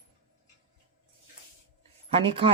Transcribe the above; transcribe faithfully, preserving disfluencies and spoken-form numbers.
आणि खा.